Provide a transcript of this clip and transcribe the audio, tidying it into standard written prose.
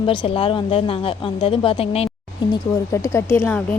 Members எல்லோரும் வந்திருந்தாங்க. வந்ததும் பார்த்தீங்கன்னா இன்றைக்கி ஒரு கட்டு கட்டிடலாம் அப்படின்னு.